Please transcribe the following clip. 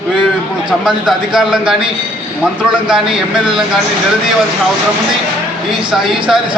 ఇప్పుడు సంబంధిత అధికారులను కానీ, మంత్రులను కానీ, ఎమ్మెల్యేలను కానీ నిలదీయవలసిన అవసరం ఉంది. ఈసారి.